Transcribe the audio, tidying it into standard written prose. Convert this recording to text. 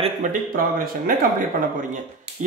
Arithmetic progression complete பண்ண போறீங்க.